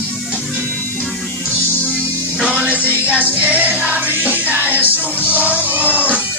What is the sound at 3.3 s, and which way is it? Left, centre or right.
Music, right.